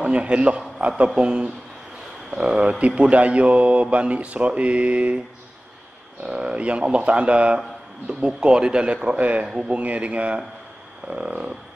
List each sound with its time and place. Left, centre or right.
0.0 s speech: right
6.2 s speech: right